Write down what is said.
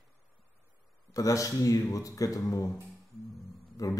Подошли вот к этому рубежу.